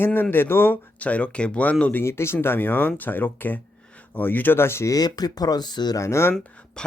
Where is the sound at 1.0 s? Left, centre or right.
Left.